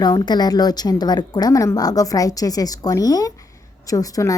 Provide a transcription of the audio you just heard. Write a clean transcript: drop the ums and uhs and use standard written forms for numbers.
Brown కలర్లో వచ్చేంత వరకు కూడా మనం బాగా ఫ్రై చేసేసుకొని చూస్తున్నారు.